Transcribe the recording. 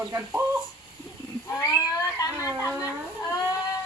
นกันปุ๊บ เออ ตามมาตามมาเออ